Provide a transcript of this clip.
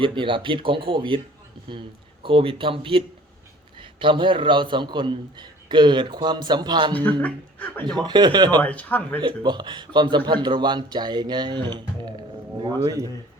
ดนี่ล่ะพิษของโควิดโควิดทำพิษทำให้เราสองคนเกิดความสัมพันธ์ ไม่จะบอกจะบอกให้ช่างไปเถอะ บอกความสัมพันธ์ระหว่างใจไง โอ้โห เฮ้ย